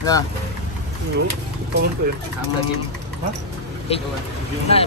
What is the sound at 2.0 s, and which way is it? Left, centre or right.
Speech, right.